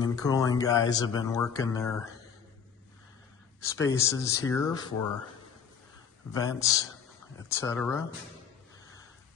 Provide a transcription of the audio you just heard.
And cooling guys have been working their spaces here for vents, etc.